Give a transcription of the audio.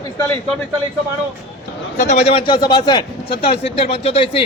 45, 16 45, 192, 57, 55, 65, 62, 70, 70, 75, 80.